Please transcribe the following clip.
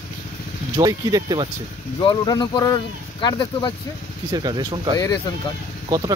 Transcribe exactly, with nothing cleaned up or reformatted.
জয় কি দেখতে পাচ্ছে? জল উঠানোর পর কার্ড দেখতে পাচ্ছে। কিসের card? Ration card? এই রেশন কার্ড। কতটা?